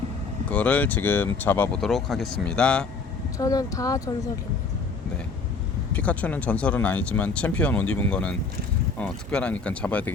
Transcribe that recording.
그거를 지금 잡아보도록 하겠습니다. 저는 다 전설입니다. 네. 피카츄는 전설은 아니지만 챔피언 옷 입은 거는 특별하니까 잡아야 되겠.